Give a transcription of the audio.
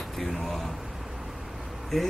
っていうのは、